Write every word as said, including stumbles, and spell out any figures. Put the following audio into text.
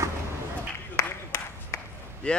Yeah.